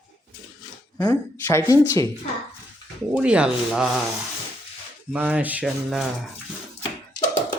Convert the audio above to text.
হ্যাঁ, 60 ইঞ্চি? হ্যাঁ। ওরে আল্লাহ, মাশাল্লাহ।